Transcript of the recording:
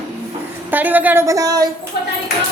તાળી વગાડો બધા.